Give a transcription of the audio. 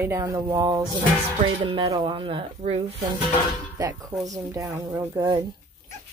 Down the walls, and I spray the metal on the roof, and that cools them down real good.